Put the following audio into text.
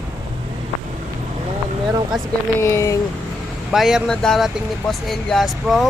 Ayan, meron kasi kaming buyer na darating ni Boss Elias from